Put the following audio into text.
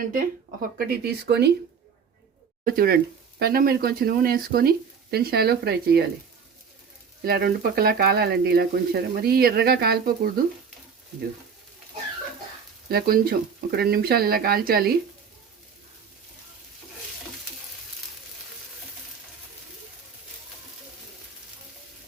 అంటే ఒక్కొక్కటి తీసుకొని చూడండి, పెన్నం మీద కొంచెం నూనె వేసుకొని దీన్ని షాలో ఫ్రై చేయాలి. ఇలా రెండు పక్కలా కాలాలండి. ఇలా కొంచెం మరీ ఎర్రగా కాలిపోకూడదు. ఇలా కొంచెం ఒక 2 నిమిషాలు ఇలా కాల్చాలి.